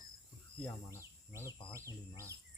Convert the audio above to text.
குட்டி ஆமாண்ணா, உன்னால் பார்க்க முடியுமா?